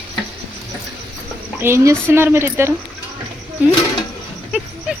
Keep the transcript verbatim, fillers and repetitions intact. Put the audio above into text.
ఏం చేస్తున్నారు మీరు ఇద్దరు?